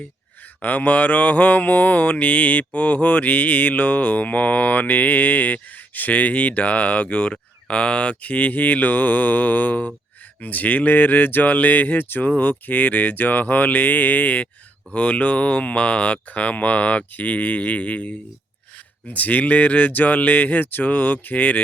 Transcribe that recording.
আমার মনি পহরিল মনে সেই ডাগর আখিল। ঝিলের জলে চোখের জলে হলো মাখামাখি, ঝিলের জলে চোখের।